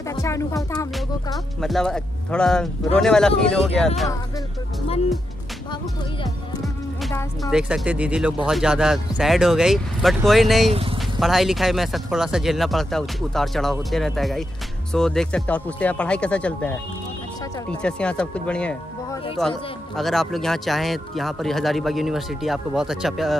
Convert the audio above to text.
अच्छा अनुभव था हम लोगों का, मतलब थोड़ा रोने वाला फील हो गया था। हाँ, बिल्कुल मन भावुक हो ही जाता है। उदास था। देख सकते हैं दीदी लोग बहुत ज़्यादा सैड हो गई, बट कोई नहीं, पढ़ाई लिखाई में ऐसा थोड़ा सा झेलना पड़ता है, उतार चढ़ाव होते रहता है गाइस। सो देख सकते हैं। और पूछते हैं पढ़ाई कैसा चलता है? अच्छा चलता है। टीचर्स यहाँ सब कुछ बढ़िया है? बहुत तो अगर आप लोग यहाँ चाहें, यहाँ पर हज़ारीबाग यूनिवर्सिटी आपको बहुत अच्छा।